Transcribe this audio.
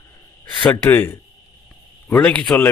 சற்று விளக்கி சொல்ல.